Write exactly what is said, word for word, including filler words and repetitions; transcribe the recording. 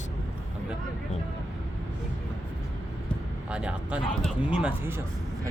방금? 어. 아니, 아까는 그 공미만 셋이었어.